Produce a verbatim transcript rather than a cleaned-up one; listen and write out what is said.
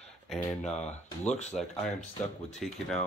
And uh, looks like I am stuck with taking out.